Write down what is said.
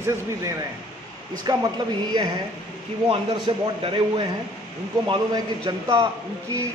भी दे रहे हैं। इसका मतलब ये है कि वो अंदर से बहुत डरे हुए हैं। उनको मालूम है कि जनता उनकी।